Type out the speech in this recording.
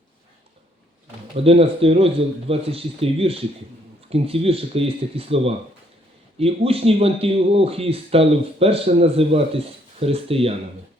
11 розділ, 26 віршик. В кінці віршика є такі слова. І учні в Антіохії стали вперше називатись християнами.